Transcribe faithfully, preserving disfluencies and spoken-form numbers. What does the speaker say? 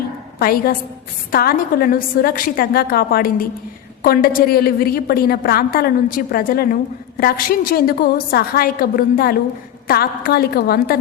పైగా స్థానికులను సురక్షితంగా కాపాడింది. కొండచరియలు విరిగిపడిన ప్రాంతాల నుంచి ప్రజలను రక్షించేందుకు సహాయక బృందాలు తాత్కాలిక వంతెన.